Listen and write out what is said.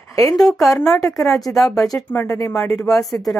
ಎಂದು ಕರ್ನಾಟಕ ರಾಜ್ಯದ ಬಜೆಟ್ ಮಂಡನೆ ಮಾಡಿರುವ.